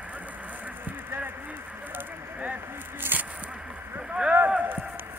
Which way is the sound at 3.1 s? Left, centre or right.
Right.